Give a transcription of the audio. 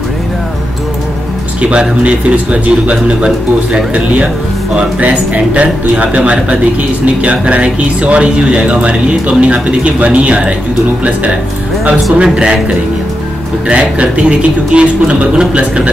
उसके बाद हमने फिर उसके बाद 0 के बाद हमने 1 को सिलेक्ट कर लिया और प्रेस एंटर। तो यहाँ पे हमारे पास देखिए इसने क्या करा है कि इससे और इजी हो जाएगा हमारे लिए। तो हमने यहाँ पे देखिए 1 ही आ रहा है क्योंकि दोनों प्लस करा है। अब इसको हमने ड्रैग करेंगे, तो ड्रैग करते ही देखिए क्योंकि इसको नंबर को ना प्लस करता।